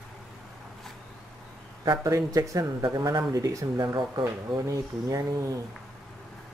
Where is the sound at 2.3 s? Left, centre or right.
Right.